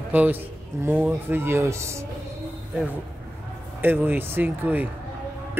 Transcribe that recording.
Post more videos every single.